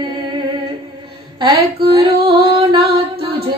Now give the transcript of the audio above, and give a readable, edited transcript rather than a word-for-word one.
ऐ corona तुझे।